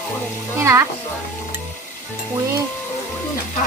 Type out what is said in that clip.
นี่นะ อุ้ย